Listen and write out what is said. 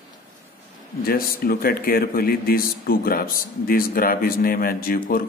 Just look at carefully these two graphs. This graph is named as G4